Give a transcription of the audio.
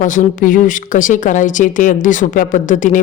पासून पियुष कसे करायचे ते अगदी सोप्या पद्धतीने.